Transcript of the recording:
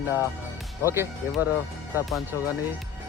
Okay, ఎవరు సర్పంచ్ కానీ.